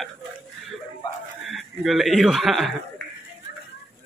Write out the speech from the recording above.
Golek iwak.